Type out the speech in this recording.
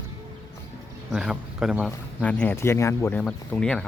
นะครับ ก็จะมางานแห่เทียนงานบวชเนี่ยมาตรงนี้นะครับ